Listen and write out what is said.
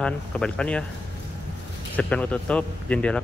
Kebalikannya, spion ketutup, jendela.